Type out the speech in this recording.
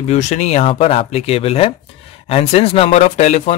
ही यहाँ पर एप्लीकेबल है। And since number of telephone